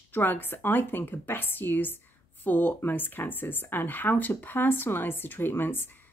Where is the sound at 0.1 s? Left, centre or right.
Left.